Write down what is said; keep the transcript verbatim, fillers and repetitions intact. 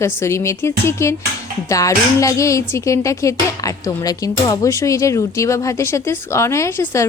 Kasuri methi chicken. দারুণ লাগে এই চিকেনটা খেতে। আর তোমরা কিন্তু অবশ্যই এটা রুটি বা ভাতের সাথে অনায়াসে সার্ভ।